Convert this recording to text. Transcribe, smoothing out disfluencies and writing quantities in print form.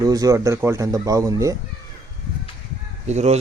Loose, udder quality అంతా బాగుంది. ఇది రోజు.